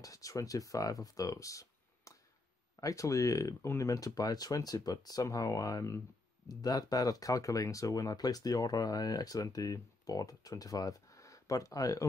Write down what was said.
25 of those. I actually only meant to buy 20, but somehow I'm that bad at calculating, so when I placed the order I accidentally bought 25. But I